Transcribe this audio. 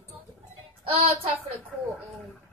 Time for the cool.